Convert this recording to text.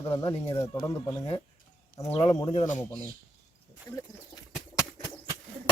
இருந்தால் நீங்கள் இதை தொடர்ந்து பண்ணுங்கள். நம்மளால் முடிஞ்சதை நம்ம பண்ணுவோம்.